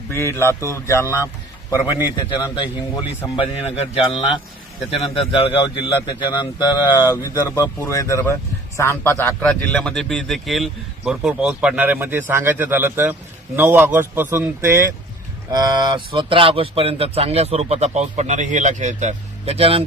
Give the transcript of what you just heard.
बीड, लातूर, जालना, परभणी, त्याच्यानंतर हिंगोली, संभाजीनगर, जालना, त्याच्यानंतर जळगाव जिल्हा, त्याच्यानंतर विदर्भ, पूर्व विदर्भ, 6, 5, 11 जिल्ह्यामध्ये बी देखील भरपूर पाऊस पडणार आहे. म्हणजे सांगायचं झालं तर 9 ऑगस्टपासून ते 17 ऑगस्टपर्यंत चांगल्या स्वरूपाचा पाऊस पडणार आहे हे लक्षात येतं. त्याच्यानंतर.